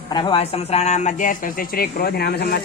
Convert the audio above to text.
ప్రభవ సంవత్సరాణాం మధ్యే స్వస్తి శ్రీ క్రోధినామ సంవత్సరం.